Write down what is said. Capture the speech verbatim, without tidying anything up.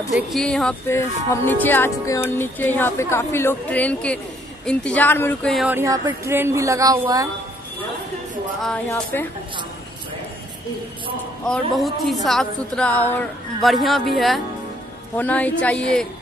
देखिए यहाँ पे हम नीचे आ चुके हैं और नीचे यहाँ पे काफी लोग ट्रेन के इंतजार में रुके हैं और यहाँ पे ट्रेन भी लगा हुआ है आ, यहाँ पे, और बहुत ही साफ सुथरा और बढ़िया भी है, होना ही चाहिए।